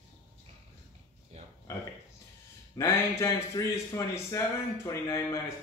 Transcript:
Yeah. Okay. 9 times 3 is 27. 29 minus